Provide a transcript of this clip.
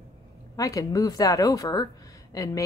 I can move that over and